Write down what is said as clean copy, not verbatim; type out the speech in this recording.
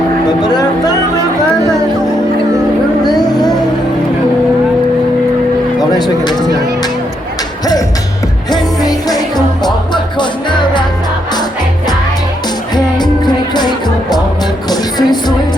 เราได้ช่วยกันนะจ๊ะ เฮ้ย เห็นใครๆเขาบอกว่าคนน่ารัก เห็นใครๆเขาบอกว่าคนสวยๆ